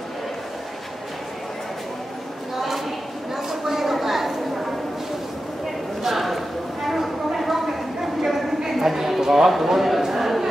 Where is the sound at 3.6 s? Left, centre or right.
Centre.